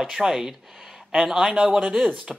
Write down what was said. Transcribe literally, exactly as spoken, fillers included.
trade, and I know what it is to